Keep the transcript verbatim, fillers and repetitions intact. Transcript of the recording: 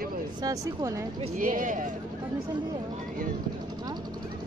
सासी कौन है? ये परमिशन दिए हो? हाँ।